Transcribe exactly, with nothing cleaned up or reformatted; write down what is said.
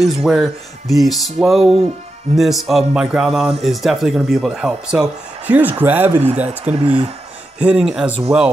Is where the slowness of my Groudon is definitely gonna be able to help. So here's Gravity that's gonna be hitting as well.